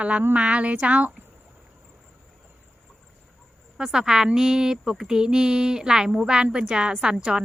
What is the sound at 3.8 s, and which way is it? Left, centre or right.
Speech, centre.